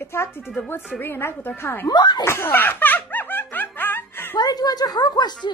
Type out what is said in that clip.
A taxi to the woods to reunite with our kind. Monica! Why did you answer her question?